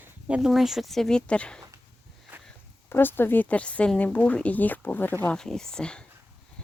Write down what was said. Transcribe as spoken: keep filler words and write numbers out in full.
Я думаю, що це вітер. Просто вітер сильний був і їх повиривав, і все.